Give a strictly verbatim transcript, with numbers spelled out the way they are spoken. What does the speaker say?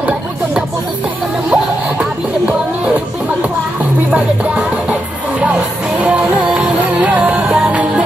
We gon' double the stack on the I be the Bonnie, you be my Clyde. We ride or die, X's and O's. 시간은 흘러가는데.